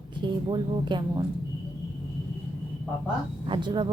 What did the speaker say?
খেয়ে বলবো কেমন। আর্য বাবা।